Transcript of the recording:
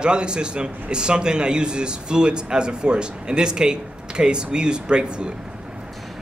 Hydraulic system is something that uses fluids as a force. In this case, we use brake fluid.